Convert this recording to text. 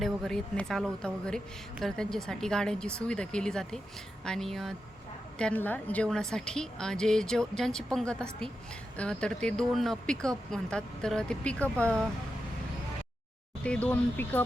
वगैरे येत नाही चालवता वगैरे, तर त्यांच्यासाठी गाड्यांची सुविधा केली जाते. आणि त्यांना जेवणासाठी ज्यांची पंगत असती, तर ते दोन पिकअप म्हणतात, तर ते पिकअप, ते दोन पिकअप.